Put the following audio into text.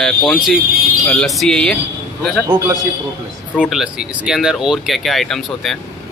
कौन सी लस्सी है ये? Fruit lassi. Fruit lassi. Fruit lassi. इसके अंदर और क्या क्या आइटम्स होते हैं?